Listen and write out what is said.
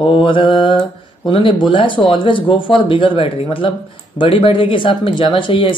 और उन्होंने बोला है so always go for bigger battery, मतलब बड़ी बैटरी के साथ में जाना चाहिए।